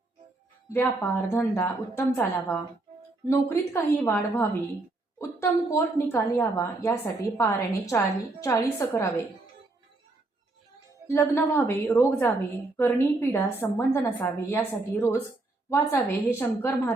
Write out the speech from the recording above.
व्यापार धंदा उत्तम चालावा, नोकरीत काही वाढ व्हावी, उत्तम कोर्ट निकाल यावा यासाठी पारायणे 40 करावे. लग्न व्हावे, रोग जावे, करणी पीडा संबंध नसावे यासाठी रोज वाचावे हे शंकर.